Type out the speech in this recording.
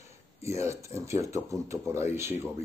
Y en cierto punto por ahí sigo.